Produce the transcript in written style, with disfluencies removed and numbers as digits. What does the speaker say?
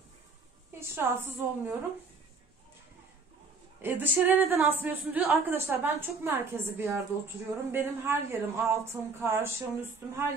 Hiç rahatsız olmuyorum. Dışarıya neden asmıyorsun diyor. Arkadaşlar ben çok merkezi bir yerde oturuyorum. Benim her yerim, altım, karşım, üstüm, her